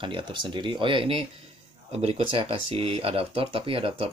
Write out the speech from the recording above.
Diatur sendiri. Oh ya, ini berikut saya kasih adaptor, tapi adaptor.